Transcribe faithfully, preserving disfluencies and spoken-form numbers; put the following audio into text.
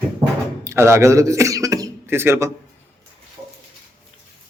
అది ఆ గదిలో తీసు తీసుకెళ్ళిపో.